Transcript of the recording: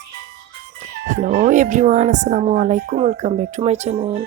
Hello everyone, আসসালামু আলাইকুম, welcome back to my channel.